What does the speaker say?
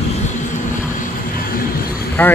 All right.